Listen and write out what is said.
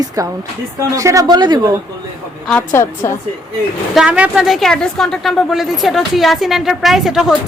Discount discount সেটা বলে দিব। আচ্ছা। তো আমি আপনাদেরকে address, contact number বলে দিচ্ছি। এটা হচ্ছে ইয়াসিন এন্টারপ্রাইজ, এটা হচ্ছে।